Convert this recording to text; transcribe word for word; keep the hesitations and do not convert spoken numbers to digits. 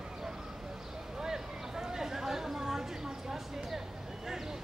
Ama acil maç başlıyor.